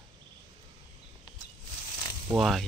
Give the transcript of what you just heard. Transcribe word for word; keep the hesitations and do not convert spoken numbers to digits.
Wah.